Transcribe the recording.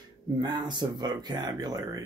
Massive vocabulary.